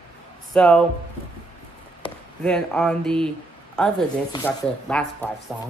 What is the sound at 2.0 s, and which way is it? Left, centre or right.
Chop, centre.